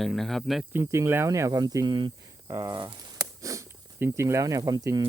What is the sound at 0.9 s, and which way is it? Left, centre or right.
Speech, right.